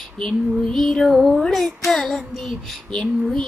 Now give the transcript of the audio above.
என் உயிரோடு கலந்தீர், என் உயிர்.